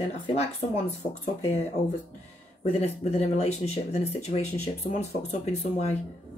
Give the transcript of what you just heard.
I feel like someone's fucked up here over within a relationship, within a situationship. Someone's fucked up in some way.